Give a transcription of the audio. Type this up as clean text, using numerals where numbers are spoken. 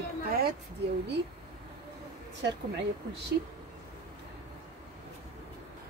البقات ديالي، تشاركوا معايا كلشي.